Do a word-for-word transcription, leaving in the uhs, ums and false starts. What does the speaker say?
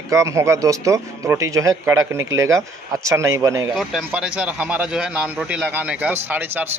कम होगा दोस्तों तो रोटी जो है कड़क निकलेगा, अच्छा नहीं बनेगा। तो टेम्परेचर हमारा जो है नान रोटी लगाने का तो साढ़े चार सौ।